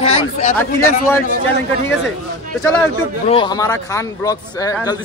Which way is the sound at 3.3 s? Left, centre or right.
Centre.